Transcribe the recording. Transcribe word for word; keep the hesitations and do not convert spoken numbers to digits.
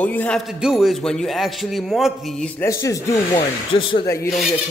All you have to do is when you actually mark these, let's just do one, just so that you don't get